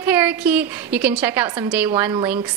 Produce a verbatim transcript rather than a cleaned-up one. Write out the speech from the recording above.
Parakeet. You can check out some day one links.